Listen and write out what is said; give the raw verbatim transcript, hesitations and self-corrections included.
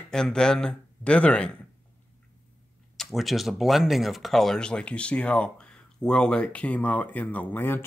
And then dithering, which is the blending of colors. Like you see how well that came out in the lantern.